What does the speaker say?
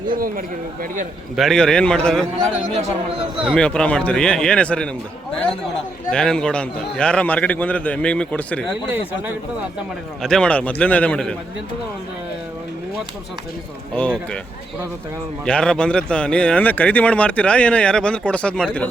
ಬ್ಯಾಡಿಗೆವ್ರು ಏನು ಮಾಡ್ತಾರೆ? ಎಮ್ಮೆ ವ್ಯಾಪಾರ ಮಾಡ್ತೀರಿ. ಏನು ಹೆಸರು ನಿಮ್ದು? ದಯಾನಂದ ಗೌಡ ಅಂತ. ಯಾರ ಮಾರ್ಕೆಟಿಗೆ ಬಂದ್ರೆ ಎಮ್ಮೆ ಗಿಮ್ಮೆ ಕೊಡಿಸ್ತೀರಿ? ಅದೇ ಮಾಡೋರು, ಮೊದ್ಲಿಂದ ಅದೇ ಮಾಡಿರಿ. ಒಂದು 30 ವರ್ಷ ಸರ್ವಿಸ್. ಓಕೆ. ಕೊಡೋದು ತಗೊಳೋದು. ಯಾರ ಬಂದ್ರೆ ನೀ ಅಂದ್ರೆ ಖರೀದಿ ಮಾಡಿ ಮಾರ್ತೀರಾ, ಏನೋ ಯಾರ ಬಂದ್ರೆ ಕೊಡ್ಸೋದು ಮಾಡ್ತೀರಾ?